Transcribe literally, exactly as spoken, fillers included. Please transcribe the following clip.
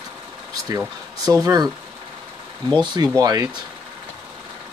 Steel. Silver, mostly white.